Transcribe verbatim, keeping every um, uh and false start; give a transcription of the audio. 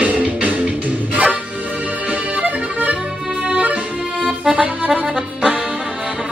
(no speech)